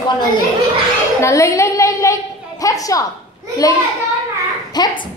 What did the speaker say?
One only. Nào Linh, Linh, Linh, Linh. Pet shop. Linh. Pet.